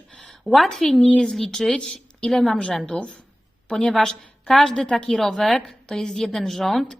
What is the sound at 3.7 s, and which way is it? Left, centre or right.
Speech, left.